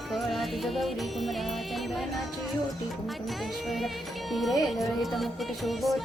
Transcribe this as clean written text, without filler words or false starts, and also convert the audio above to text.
गळा तुझ गौरी कुमरा, चंदनाची ओटी कुंकुमकेश्वरा, हिरे जळित मुकुट शोभो.